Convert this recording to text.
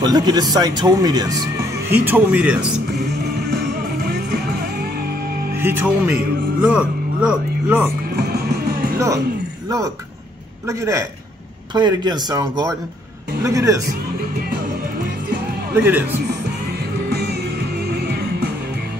But look at this site told me this. He told me this. He told me, look, look, look, look, look. Look at that. Play it again, Soundgarden. Look at this. Look at this.